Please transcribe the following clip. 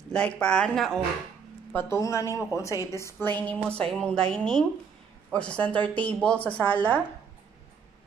Like paana oh. Patungan nimo kung unsa i-display nimo sa imong dining or sa center table sa sala.